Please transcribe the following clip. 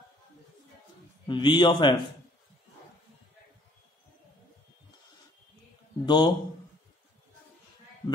V of f दो।